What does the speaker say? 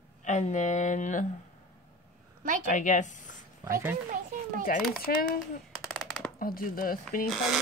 And then My turn. I guess My turn? My turn. Daddy's turn. I'll do the spinny.